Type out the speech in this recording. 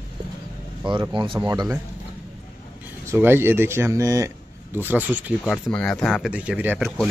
और कौन सा मॉडल है। सो गाइज ये देखिए हमने दूसरा स्विच फ्लिपकार्ट से मंगाया था। यहाँ पे देखिए अभी रैपर खोले।